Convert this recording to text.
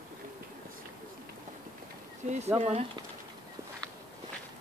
Ja, man.